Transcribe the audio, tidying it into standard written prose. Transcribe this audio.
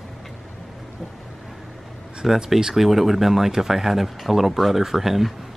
So that's basically what it would have been like if I had a little brother for him.